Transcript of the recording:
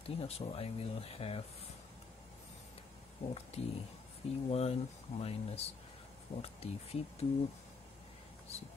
So I will have 40 V1 minus 40 V2 is